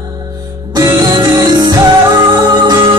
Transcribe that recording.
With his soul.